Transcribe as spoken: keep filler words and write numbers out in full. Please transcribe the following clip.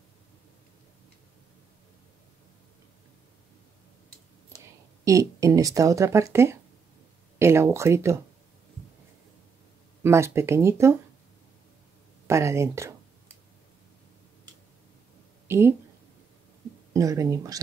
Y en esta otra parte el agujerito más pequeñito para adentro. Y nos venimos.